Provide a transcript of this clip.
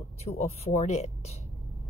to afford it.